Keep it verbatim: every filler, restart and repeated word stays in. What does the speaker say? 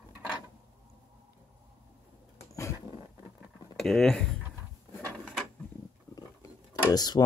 Okay, this one.